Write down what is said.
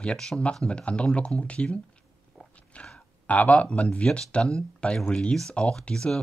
Jetzt schon machen mit anderen Lokomotiven. Aber man wird dann bei Release auch diese